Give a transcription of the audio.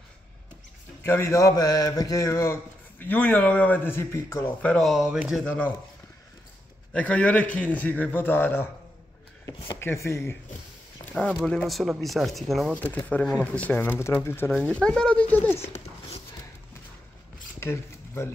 Capito? Vabbè, perché Junior ovviamente sì piccolo, però Vegeta no. E con gli orecchini, sì, con i Potara. Che fighi. Ah, volevo solo avvisarti che una volta che faremo la fusione non potremo più tornare indietro. E me lo dici adesso! Che belli.